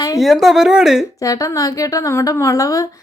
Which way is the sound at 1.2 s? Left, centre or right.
Left.